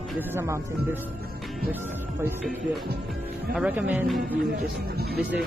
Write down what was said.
This is a mountain. This place is beautiful. I recommend you just visit.